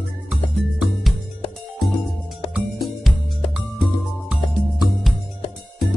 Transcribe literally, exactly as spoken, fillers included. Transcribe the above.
(no speech)